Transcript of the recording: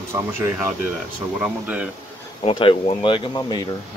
So I'm going to show you how I do that. So what I'm going to do, I'm going to take one leg of my meter.